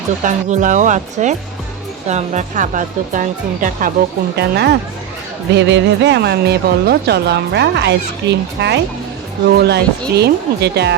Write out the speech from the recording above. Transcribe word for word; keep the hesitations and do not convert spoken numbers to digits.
দোকানগুলাও আছে। তো আমরা খাবার দোকান কোনটা খাবো কোনটা না ভেবে ভেবে আমার মেয়ে বলল, চলো আমরা আইসক্রিম খাই, role ice cream যেটা।